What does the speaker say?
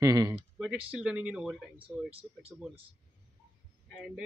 But it's still running in overtime, so it's a bonus. And